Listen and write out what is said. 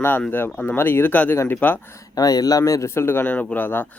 ஆனால் அந்த மாதிரி இருக்காது கண்டிப்பாக. ஏன்னா எல்லாமே ரிசல்ட்டுக்கான புறா தான்.